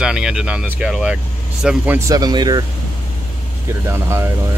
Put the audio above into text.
Sounding engine on this Cadillac, 7.7 liter. Let's get her down to high idle.